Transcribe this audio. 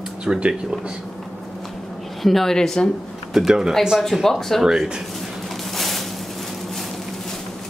It's ridiculous. No, it isn't. The donuts. I bought you boxers. Great.